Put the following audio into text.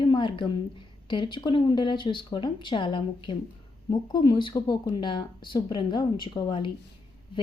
మార్గం తెరుచుకుని ఉండేలా చూసుకోవడం చాలా ముఖ్యం. ముక్కు మూసుకుపోకుండా శుభ్రంగా ఉంచుకోవాలి.